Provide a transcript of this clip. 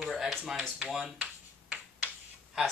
Over x minus 1 has